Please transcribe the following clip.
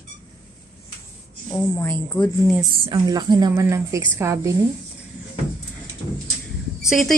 Oh my goodness. Ang laki naman ng fixed cabinet. So, ito